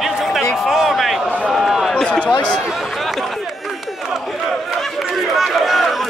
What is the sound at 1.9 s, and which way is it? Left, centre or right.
Speech, centre.